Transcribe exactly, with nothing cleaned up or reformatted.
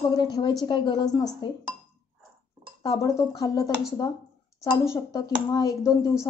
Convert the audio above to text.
वगैरे ठेवायची काही गरज नसते, ताबडतोब खाल्लं तरीसुद्धा चालू शकतं किंवा एक दोन दिवसात.